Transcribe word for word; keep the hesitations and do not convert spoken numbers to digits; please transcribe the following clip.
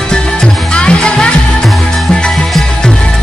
Ayo, Bang.